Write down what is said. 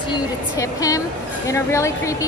You to tip him in a really creepy